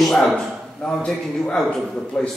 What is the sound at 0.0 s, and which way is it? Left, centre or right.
A man's voice, centre.